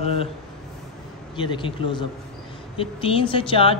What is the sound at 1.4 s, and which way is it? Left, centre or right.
A woman's voice, centre.